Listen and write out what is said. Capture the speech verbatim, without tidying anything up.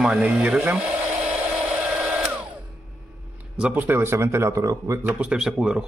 Її режим. Запустилися вентилятори, запустився кулер.